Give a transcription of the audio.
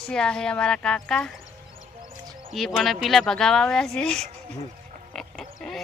આ હે અમારા કાકા, એ પણ પીલા ભગાવા આવ્યા છે.